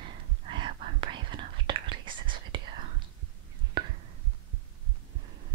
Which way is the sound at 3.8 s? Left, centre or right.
Centre.